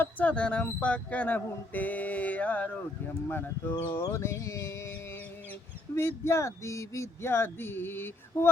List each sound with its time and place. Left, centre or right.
0.0 s speech: centre
3.9 s speech: left